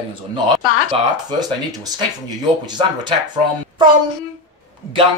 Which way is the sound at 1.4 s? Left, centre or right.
Centre.